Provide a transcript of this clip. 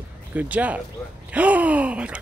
Good job.